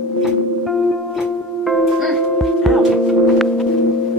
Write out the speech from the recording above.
Ow.